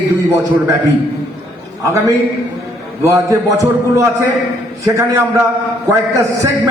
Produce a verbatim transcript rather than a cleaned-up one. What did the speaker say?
দুই বছর ব্যাপী। আগামী যে বছরগুলো আছে, সেখানে আমরা কয়েকটা সেগমেন্ট।